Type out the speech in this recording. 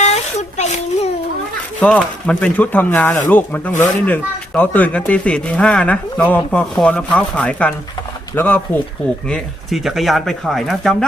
ชุดไปนิดนึง ก็มันเป็นชุดทำงานเหรอลูกมันต้องเลอะนิดนึง เราตื่นกันตี 4ตี 5นะ เราพอคอนมะพร้าวขายกัน แล้วก็ผูกผูกงี้ขี่จักรยานไปขายนะจำได้